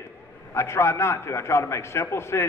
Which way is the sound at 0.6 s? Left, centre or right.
Left.